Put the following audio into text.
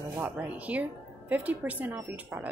A lot right here. 50% off each product.